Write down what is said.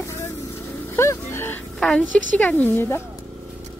간식 시간입니다.